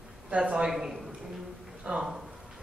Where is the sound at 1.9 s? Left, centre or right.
Right.